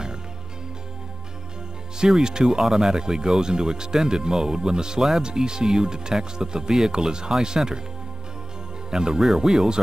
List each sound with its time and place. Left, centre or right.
2.0 s speech: right
2.6 s speech: centre
2.9 s speech: right
8.9 s speech: centre